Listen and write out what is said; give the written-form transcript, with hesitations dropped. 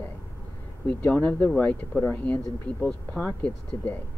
We don't have the right to put our hands in people's pockets today.